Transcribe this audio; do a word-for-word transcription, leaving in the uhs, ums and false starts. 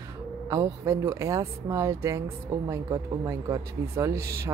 Auch wenn du erstmal denkst, oh mein Gott, oh mein Gott, wie soll ich schaffen?